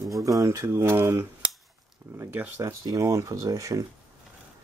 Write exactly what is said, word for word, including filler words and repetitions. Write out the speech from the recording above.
We're going to, um, I'm gonna guess that's the on position.